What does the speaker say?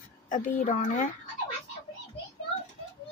a bead on it.